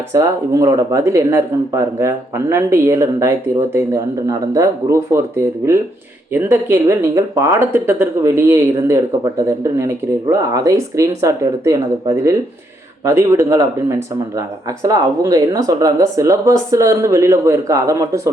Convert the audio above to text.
ஆக்சுவலாக இவங்களோட பதில் என்ன இருக்குன்னு பாருங்கள். 12/7/2025 அன்று நடந்த குரூப் 4 தேர்வில் எந்த கேள்வியில் நீங்கள் பாடத்திட்டத்திற்கு வெளியே இருந்து எடுக்கப்பட்டது என்று நினைக்கிறீர்களோ அதை ஸ்க்ரீன்ஷாட் எடுத்து எனது பதிலில் பதிவிடுங்கள் அப்படின்னு மென்ஷன் பண்ணுறாங்க. ஆக்சுவலாக அவங்க என்ன சொல்கிறாங்க, சிலபஸ்லேருந்து வெளியில் போயிருக்கா அதை மட்டும்.